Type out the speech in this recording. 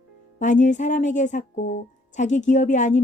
만일 사람에게 샀고 자기 기업이 아닌